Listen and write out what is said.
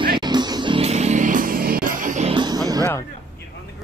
On the ground.